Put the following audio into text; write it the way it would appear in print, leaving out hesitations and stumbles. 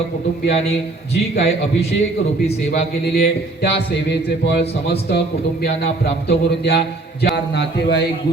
कुटुंबियांनी जी काही अभिषेक रूपी सेवा केलेली आहे त्या सेवेचे फळ समस्त कुटुंबियांना प्राप्त करून द्या. ज्या नातेवाईक.